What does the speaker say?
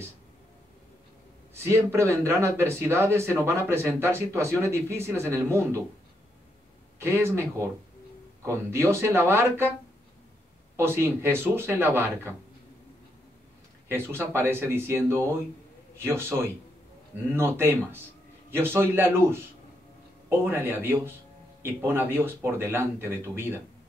Siempre vendrán adversidades, se nos van a presentar situaciones difíciles en el mundo. ¿Qué es mejor? ¿Con Dios en la barca o sin Jesús en la barca? Jesús aparece diciendo hoy: yo soy, no temas, yo soy la luz. Órale a Dios y pon a Dios por delante de tu vida.